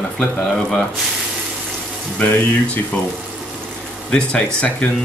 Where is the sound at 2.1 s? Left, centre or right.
Left.